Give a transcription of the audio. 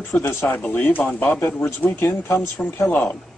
For this, I believe, on Bob Edwards Weekend comes from Kellogg.